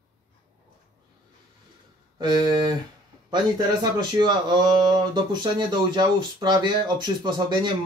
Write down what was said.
Pani Teresa prosiła o dopuszczenie do udziału w sprawie o przysposobienie